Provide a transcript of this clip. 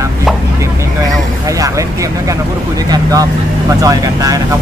เกมมิ่งด้วยครับผมใครอยากเล่นเกมด้วยกันมาพูดคุยด้วยกันก็มาจอยกันได้นะครับ